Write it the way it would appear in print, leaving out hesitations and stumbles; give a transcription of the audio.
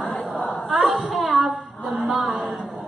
I have the mind.